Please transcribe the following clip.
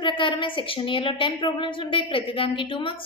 ప్రకారమే సెక్షన్ ఏలో 10 ప్రాబ్లమ్స్ ఉంటాయి. ప్రతిదానికి 2 మార్క్స్.